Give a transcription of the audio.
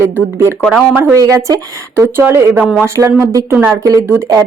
দুধ বের করাও আমার হয়ে গেছে। তো চলো এবার মশলার মধ্যে একটু নারকেলের দুধ অ্যাড।